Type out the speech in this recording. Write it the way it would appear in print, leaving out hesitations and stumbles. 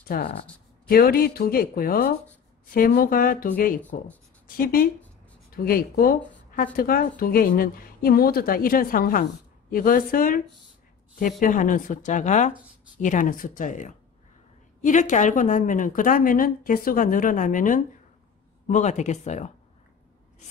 자, 별이 두 개 있고요. 세모가 두 개 있고, 집이 두 개 있고, 하트가 두 개 있는 이 모두 다 이런 상황, 이것을 대표하는 숫자가 2라는 숫자예요. 이렇게 알고 나면은 그 다음에는 개수가 늘어나면은 뭐가 되겠어요?